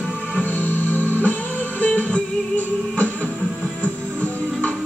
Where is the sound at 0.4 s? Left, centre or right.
Left.